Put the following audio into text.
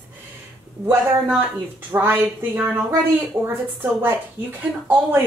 Whether or not you've dried the yarn already or if it's still wet, you can always